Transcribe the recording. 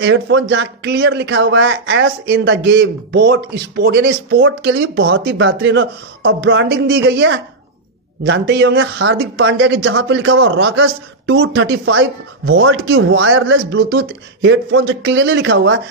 Headphone जहां clear लिखा हुआ है S in the game boAt sport, यानी स्पोर्ट के लिए बहुत ही बेहतरीन और ब्रांडिंग दी गई है, जानते ही होंगे हार्दिक पांड्या के, जहां पे लिखा हुआ रॉकस 235 वोल्ट की wireless Bluetooth headphone जो क्लियरली लिखा हुआ है।